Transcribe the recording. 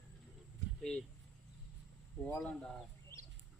ஏய் போலாம்டா.